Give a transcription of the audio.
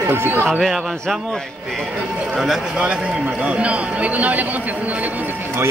A ver, avanzamos. No hablaste en el marcador. No, no hablé cómo se hace, no hablé cómo se hace.